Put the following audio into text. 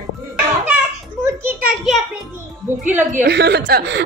भूखी लगी है। अच्छा।